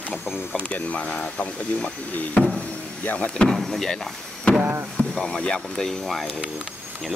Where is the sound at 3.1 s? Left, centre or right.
Left.